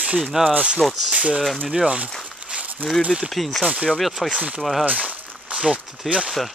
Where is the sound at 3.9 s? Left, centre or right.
Centre.